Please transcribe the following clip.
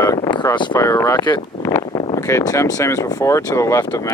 Crossfire rocket. Okay, Tim, same as before, to the left of